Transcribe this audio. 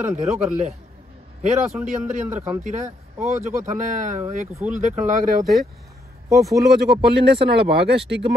अंधेरो कर ले, फिर आ सुंडी अंदर ही अंदर खाती रहे। ओ जो थाने एक फूल देखने लाग रहे हो थे, वो फूल को जो पॉलिनेशन वाला भाग है स्टिग्मा।